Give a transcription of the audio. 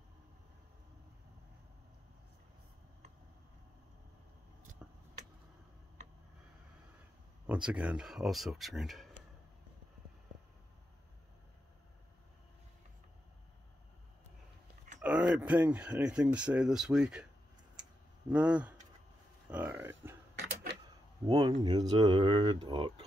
Once again, all silk screened. All right, Ping, anything to say this week? No? All right. OneYinzer.com.